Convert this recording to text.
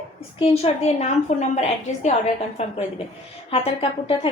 Screenshot দিয়ে নাম, phone number, address দিয়ে অর্ডার কনফার্ম করে দিবেন। হাতার কাপড়টা থাকবে।